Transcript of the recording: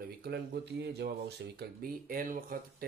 વિકલન ગોતીએ, જવાબ આવશે વિકલ્પ બી, એન વખત.